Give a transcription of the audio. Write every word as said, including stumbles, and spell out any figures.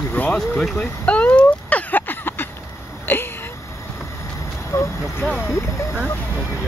Rise quickly. Oh. Huh?